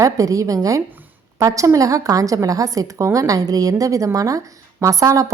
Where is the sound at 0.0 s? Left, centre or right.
Right.